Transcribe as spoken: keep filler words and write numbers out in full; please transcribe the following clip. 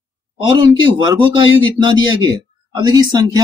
और उनके वर्गों का योग इतना दिया गया। अब देखिए संख्या।